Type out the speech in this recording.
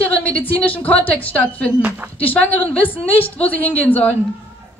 Medizinischen Kontext stattfinden. Die Schwangeren wissen nicht, wo sie hingehen sollen.